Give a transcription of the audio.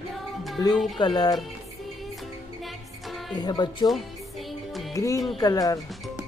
Blue colour. ये है बच्चों ग्रीन कलर।